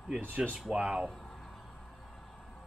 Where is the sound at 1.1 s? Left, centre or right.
Centre.